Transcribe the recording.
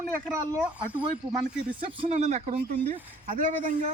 ఎకరాల్లో అటువైపు మనకి రిసెప్షన్ అనేది అక్కడ ఉంటుంది. అదేవిధంగా.